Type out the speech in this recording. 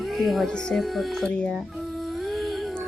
কি হয়েছে ফট করিয়া।